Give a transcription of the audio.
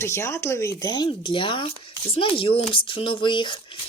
Сприятливий день для знайомств нових.